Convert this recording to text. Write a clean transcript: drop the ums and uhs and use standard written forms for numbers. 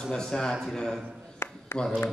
Sulla satira. Guarda, guarda.